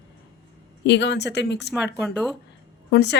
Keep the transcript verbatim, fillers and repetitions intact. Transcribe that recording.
ಈಗ ಒಂದು ಸತಿ ಮಿಕ್ಸ್ ಮಾಡಿಕೊಂಡು ಹುಣಸೆ.